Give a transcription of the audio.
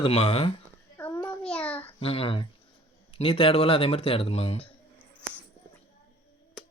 அதுமா. அம்மாவியா? ம், நீ தேடுவல, அதே மாதிரி தேடுதுமா.